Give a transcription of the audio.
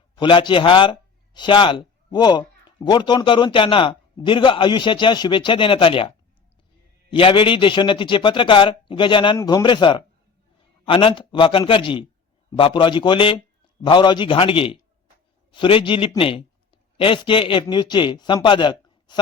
फुलाचे हार, शाल व गोडतोंड करून त्यांना दीर्घ आयुष्याच्या शुभेच्छा देण्यात आल्या. यावेळी देशोन्नतीचे पत्रकार गजानन घुमरे सर, अनंत वाकणकरजी, बापूरावजी कोले, भाऊरावजी घांडगे, सुरेशजी लिपणे, SKF न्यूजचे संपादक.